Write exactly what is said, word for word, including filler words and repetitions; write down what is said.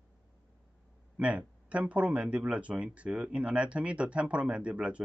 네, temporomandibular joint. In anatomy, the temporomandibular joint.